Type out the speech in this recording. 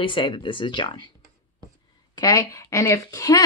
Say that this is John. Okay, and if Ken